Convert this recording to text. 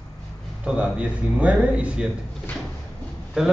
Esto da 19 y 7. Esta es la